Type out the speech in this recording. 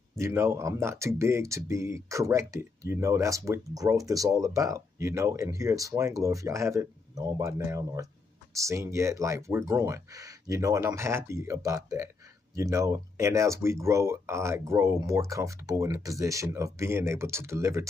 You know, I'm not too big to be corrected. You know, that's what growth is all about, you know. And here at Swangla, if y'all haven't known by now or seen yet, like, we're growing, you know, and I'm happy about that, you know. And as we grow, I grow more comfortable in the position of being able to deliver.